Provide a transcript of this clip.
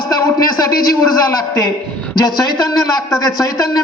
उठण्यासाठी जी ऊर्जा लागते, जे चैतन्य लागतं, ते चैतन्य.